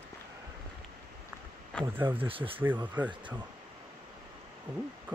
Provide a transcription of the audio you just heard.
Odavde se sliva, gledajte to.